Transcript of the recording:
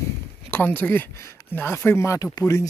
खन्छ कि, अनि आफै माटो पुरिन्छ।